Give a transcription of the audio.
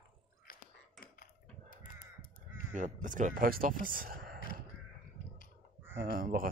It's got a post office. Like I